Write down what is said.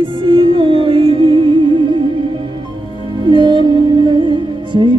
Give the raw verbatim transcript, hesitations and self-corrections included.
是愛意，暗裏最。